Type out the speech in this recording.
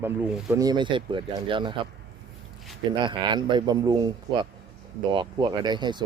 บำรุงตัวนี้ไม่ใช่เปิดอย่างเดียวนะครับ เป็นอาหารใบบำรุงพวกดอกพวกอะไรให้ส